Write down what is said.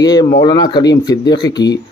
ये मौलाना कलीम सिद्दीकी की।